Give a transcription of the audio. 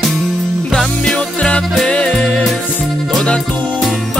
Dame otra vez toda tu